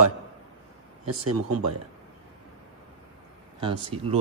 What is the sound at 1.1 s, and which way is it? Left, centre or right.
Speech, right.